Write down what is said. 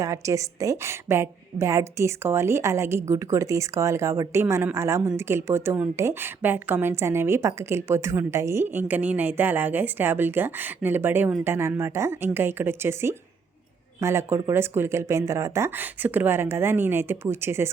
Start చేస్తే bad తీసుకోవాలి, అలాగే గుడ్ కూడా తీసుకోవాలి. కాబట్టి మనం అలా ముందుకు వెళ్ళిపోతూ ఉంటే బ్యాడ్ కామెంట్స్ అనేవి పక్కకి వెళ్ళిపోతూ ఉంటాయి. ఇంకా నేనైతే అలాగే స్టాబుల్గా నిలబడే ఉంటాను అనమాట. ఇంకా ఇక్కడ వచ్చేసి మా లక్కోడు కూడా స్కూల్కి వెళ్ళిపోయిన తర్వాత శుక్రవారం కదా, నేనైతే పూజ చేసేసుకున్నాను.